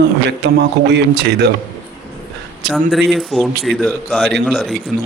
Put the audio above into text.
വ്യക്തമാക്കുകയും ചെയ്ത് ചന്ദ്രയെ ഫോൺ ചെയ്ത് കാര്യങ്ങൾ അറിയിക്കുന്നു.